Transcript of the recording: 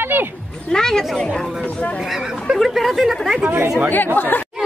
नाइ हेते। उड़ी पेराते ना त नाइ दिखे।